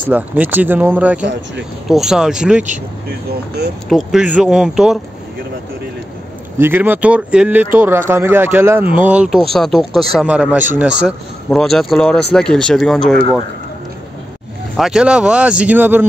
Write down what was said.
Necha edi nomeri aka? 93lik. 914 914 24 54. 24 54 raqamiga akalar 099 Samara mashinasi murojaat qila olasizlar, kelishadigan joyi bor. Akalar, VAZ 21.